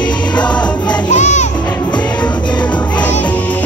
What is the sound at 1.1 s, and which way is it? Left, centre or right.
Music, left.